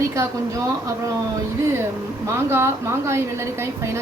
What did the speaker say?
வெள்ளரிக்காய் கொஞ்சம், அப்புறம் இது மாங்காய் வெள்ளரிக்காய் ஃபைனாக.